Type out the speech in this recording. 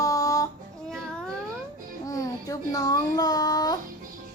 จุ๊บน้องเหรอ